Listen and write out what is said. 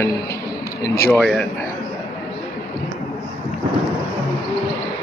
And enjoy it.